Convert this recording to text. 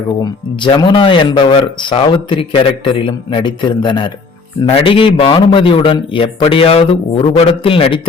ஜமுனா என்பவர் சாவித்திரி கேரக்டரிலும் நடித்திருந்தனர். நடிகை பானுமதியுடன் எப்படியாவது ஒரு படத்தில் நடித்து